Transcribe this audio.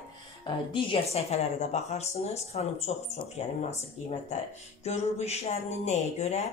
Digər səhifələrə də baxarsınız. Xanım çox-çox, yəni münasib qiymətdə görür bu işlərini. Nəyə görə?